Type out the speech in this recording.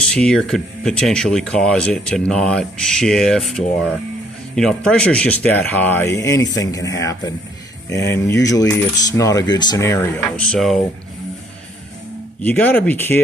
Here could potentially cause it to not shift, or, you know, pressure's just that high, anything can happen, and usually it's not a good scenario. So you got to be careful.